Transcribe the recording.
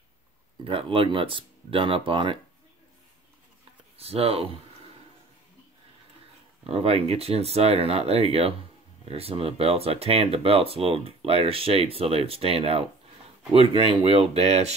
Got lug nuts done up on it. So, I don't know if I can get you inside or not. There you go. There's some of the belts. I tanned the belts a little lighter shade so they'd stand out. Wood grain wheel dash.